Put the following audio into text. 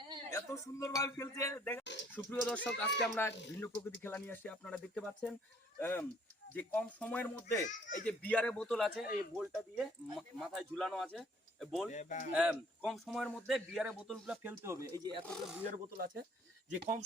এত সুন্দরভাবে ফেলছে। সুপ্রিয় দর্শক, আজকে আমরা এক ভিন্ন প্রকৃতি খেলা নিয়ে আসছি। আপনারা দেখতে পাচ্ছেন যে কম সময়ের মধ্যে এই যে বিয়ারের বোতল আছে, এই বোলটা দিয়ে মাথায় ঝুলানো আছে বল, কম সময়ের মধ্যে বিয়ারের বোতলগুলো ফেলতে হবে। এই যে এতগুলো বিয়ার বোতল আছে, যে কম।